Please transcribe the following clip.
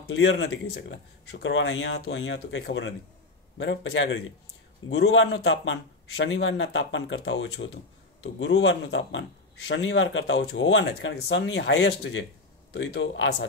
Clear નથી કહી શકતા. શુક્રવાર અહીંયા હતું, અહીંયા હતું, કંઈ ખબર નથી, બરાબર? પછી આગળ જઈએ. ગુરુવારનું તાપમાન શનિવારના તાપમાન કરતાં ઓછું હતું. તો ગુરુવારનું તાપમાન શનિવાર કરતાં ઓછું હોવાના જ, કારણ કે શનિ હાઈએસ્ટ છે, તો એ તો આ સાચું.